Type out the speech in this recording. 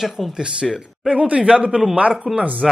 Acontecer? Pergunta enviada pelo Marco Nazar.